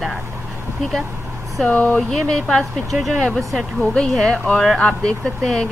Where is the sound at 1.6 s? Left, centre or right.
Left.